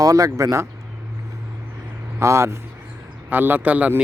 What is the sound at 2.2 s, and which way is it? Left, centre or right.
Speech, right.